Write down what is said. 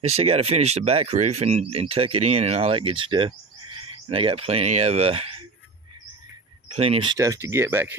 They still got to finish the back roof and tuck it in and all that good stuff. And they got plenty of stuff to get back.